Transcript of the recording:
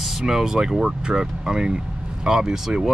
Smells like a work truck. I mean, obviously it was.